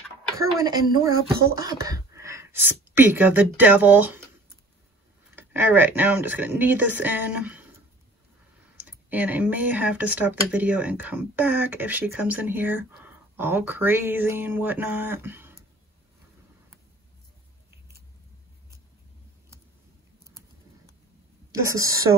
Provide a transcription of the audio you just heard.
Kerwin and Nora pull up. Speak of the devil. All right, now I'm just gonna knead this in. And I may have to stop the video and come back if she comes in here all crazy and whatnot. This is so